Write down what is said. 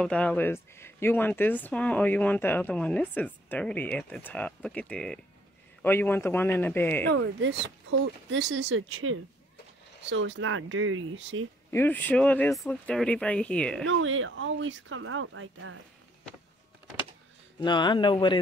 $12. You want this one or you want the other one? This is dirty at the top. Look at that. Or you want the one in the bag? No, this is a chip, so it's not dirty, see? You sure this look dirty right here? No, it always come out like that. No, I know what it